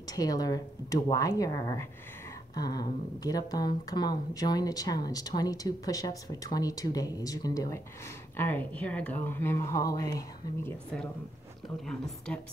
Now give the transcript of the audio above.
Taylor Dwyer. Get up on, come on, join the challenge. 22 push-ups for 22 days. You can do it. All right, here I go. I'm in my hallway. Let me get settled. Go down the steps.